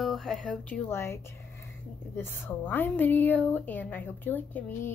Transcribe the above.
I hope you like this slime video, and I hope you like me.